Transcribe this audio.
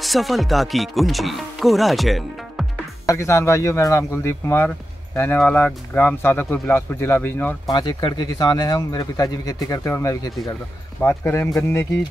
सफलता की कुंजी कोराजन। किसान भाइयों, मेरा नाम कुलदीप कुमार, रहने वाला ग्राम सादकपुर, बिलासपुर, जिला बिजनौर। 5 एकड़ के किसान हैं हम। मेरे पिताजी भी खेती करते हैं और मैं भी खेती करता हूँ। बात करें हम गन्ने की,